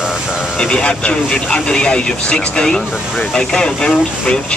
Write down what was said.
If you have children under the age of 16, they go aboard free of charge.